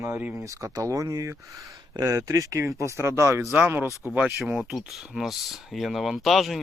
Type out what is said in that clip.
На рівні з Каталонією. Трішки він пострадав від заморозку. Бачимо, тут у нас є навантаження.